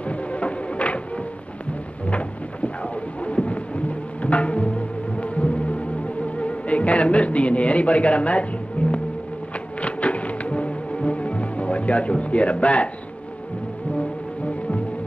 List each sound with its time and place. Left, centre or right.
0.1 s music: left
2.0 s thunder: left
6.2 s speech: left
8.8 s music: left